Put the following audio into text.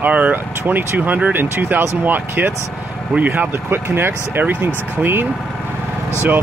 Our 2200 and 2000 watt kits where you have the quick connects, everything's clean. So.